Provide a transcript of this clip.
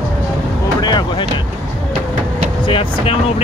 Over there, go ahead then. So you have to sit down over